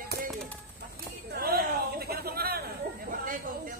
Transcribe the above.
Kita kira pa ngana.